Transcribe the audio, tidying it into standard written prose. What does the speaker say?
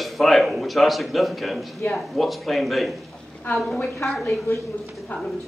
Fail, which are significant, Yeah. What's plan B? Well, we're currently working with the Department of